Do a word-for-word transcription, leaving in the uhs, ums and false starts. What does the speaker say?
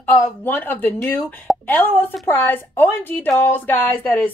Of one of the new L O L Surprise O M G dolls, guys, that is